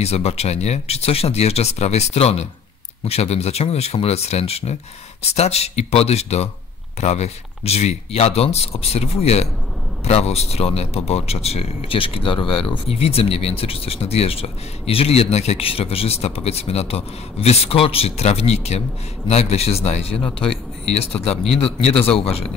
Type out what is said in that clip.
Zobaczenie, czy coś nadjeżdża z prawej strony. Musiałbym zaciągnąć hamulec ręczny, wstać i podejść do prawych drzwi. Jadąc, obserwuję prawą stronę pobocza czy ścieżki dla rowerów i widzę mniej więcej, czy coś nadjeżdża. Jeżeli jednak jakiś rowerzysta, powiedzmy na to, wyskoczy trawnikiem, nagle się znajdzie, no to jest to dla mnie nie do zauważenia.